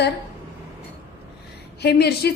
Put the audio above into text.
हे मिरची.